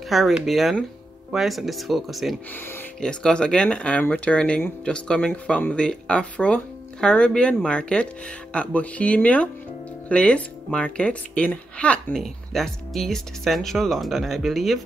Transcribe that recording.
Caribbean. Why isn't this focusing? Yes, because again, I'm returning, just coming from the Afro-Caribbean market at Bohemia Place Markets in Hackney. That's East Central London, I believe.